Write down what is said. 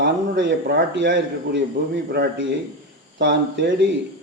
தன்னுடைய பிராட்டியாக இருக்கக்கூடிய பூமி பிராட்டியை தான் தேடி.